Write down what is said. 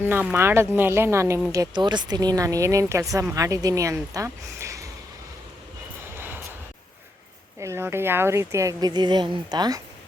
ಮಾಡಿದ್ಮೇಲೆ ನಾನು ನಿಮಗೆ ತೋರಿಸ್ತೀನಿ ನಾನು ಏನೇನು ಕೆಲಸ ಮಾಡಿದ್ದೀನಿ ಅಂತ. ಇಲ್ಲಿ ನೋಡಿ ಯಾವ ರೀತಿಯಾಗಿ ಬಿದ್ದಿದೆ ಅಂತ.